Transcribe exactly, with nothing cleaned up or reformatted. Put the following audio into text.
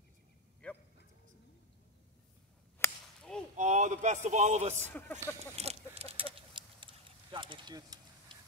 Yep. Oh, oh, the best of all of us. Shot, Nick shoots.